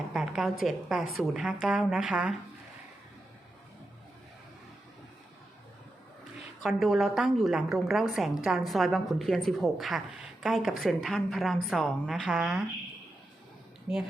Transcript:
897 8059 นะคะ คอนโดเราตั้งอยู่หลังโรงเหล้าแสงจันทร์ซอยบางขุนเทียน 16 ค่ะ ใกล้กับเซ็นทรัลพระราม 2 นะคะ เนี่ย